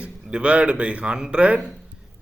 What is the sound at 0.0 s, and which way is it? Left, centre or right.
A man's voice, right.